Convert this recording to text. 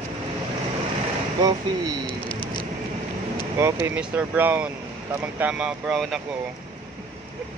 Coffee. Coffee, Mr. Brown. Tamang-tama brown ako.